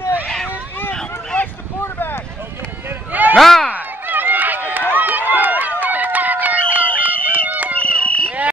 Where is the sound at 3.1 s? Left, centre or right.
Right.